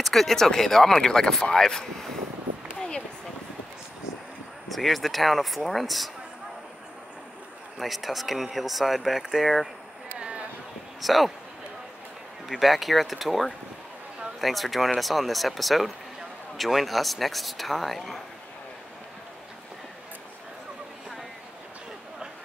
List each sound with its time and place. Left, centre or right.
0.0 s speech: centre
4.6 s speech: centre
7.8 s speech: centre
10.1 s a sound: right
11.0 s speech: centre
12.4 s speech: centre